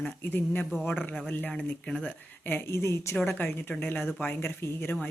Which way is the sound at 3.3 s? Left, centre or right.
Left.